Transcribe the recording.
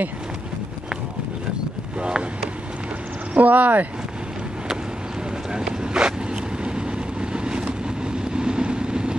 Why?